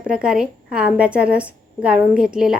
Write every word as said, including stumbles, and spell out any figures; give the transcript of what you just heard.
प्रकारे हा आंब्याचा रस गाळून घेतलेला.